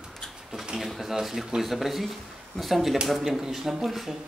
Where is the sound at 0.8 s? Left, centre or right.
Centre.